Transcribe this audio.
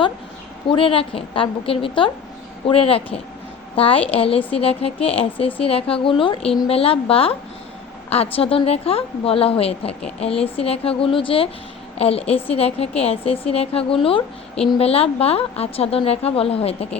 পুরে রাখে, তার বুকের ভিতর পুরে রাখে। তাই এলএসি রেখাকে এসএসি রেখাগুলোর ইনভেলাপ বা আচ্ছাদন রেখা বলা হয়ে থাকে। এলএসি রেখাগুলো যে এলএসি রেখাকে এসএসি রেখাগুলোর ইনভেলাপ বা আচ্ছাদন রেখা বলা হয়ে থাকে।